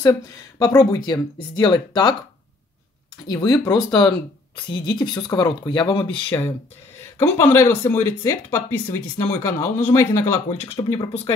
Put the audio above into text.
Попробуйте сделать так, и вы просто съедите всю сковородку, я вам обещаю. Кому понравился мой рецепт, подписывайтесь на мой канал, нажимайте на колокольчик, чтобы не пропускать.